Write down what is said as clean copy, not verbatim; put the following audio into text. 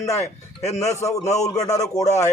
आहे, हे न उलगडणारं कोडं आहे.